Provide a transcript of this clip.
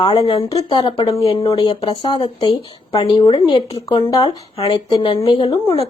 வியாழன் அன்று தரப்படும் என்னுடைய பிரசாதத்தை பணிவுடன் ஏற்றுக்கொண்டால் அனைத்து நன்மைகளும் உனக்கு.